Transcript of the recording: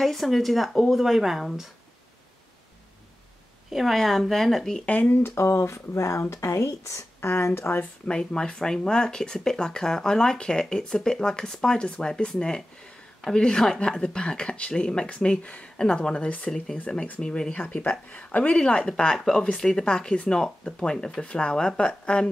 Okay, so I'm going to do that all the way round. Here I am then at the end of round 8, and I've made my framework. It's a bit like a, I like it, it's a bit like a spider's web, isn't it? I really like that at the back, actually. It makes me, another one of those silly things that makes me really happy. But I really like the back, but obviously the back is not the point of the flower. But